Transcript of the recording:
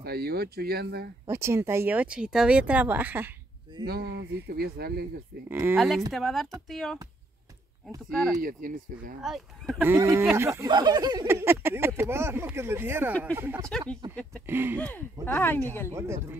88 ya anda. 88 y todavía trabaja. No, sí, todavía sale. Sí. Alex, te va a dar tu tío en tu cara. Sí, ya tiene su edad. Ay. Digo, te va a dar lo que le diera. Ay, Miguelito.